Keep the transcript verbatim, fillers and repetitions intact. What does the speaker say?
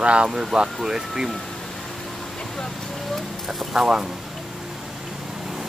Rame bakul es krim. Cakep Tawang.